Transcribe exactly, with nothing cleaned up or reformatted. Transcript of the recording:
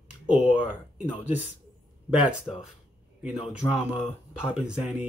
Or, you know, just bad stuff. You know, drama, popping Xanny.